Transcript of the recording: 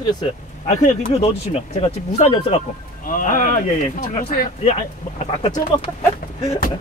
드렸어요. 아, 그냥 이거 넣어주시면 제가 지금 우산이 없어갖고. 아, 예. 한번 보세요. 예, 아, 뭐, 아까 뭐.